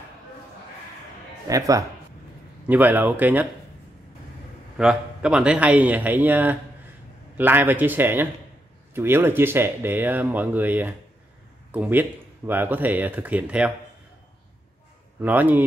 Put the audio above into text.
Ép vào. Như vậy là ok nhất. Rồi, các bạn thấy hay thì hãy like và chia sẻ nhé. Chủ yếu là chia sẻ để mọi người cùng biết và có thể thực hiện theo. Nó như.